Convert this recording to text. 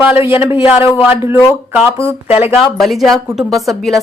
86వ వార్డులో కాపు, తెలగ, బలిజ కుటుంబ సభ్యుల